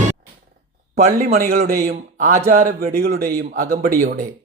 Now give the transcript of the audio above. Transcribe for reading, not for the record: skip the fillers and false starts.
പള്ളിമണികളുടെയും ആചാരവെടികളുടെയും അകമ്പടിയോടെ.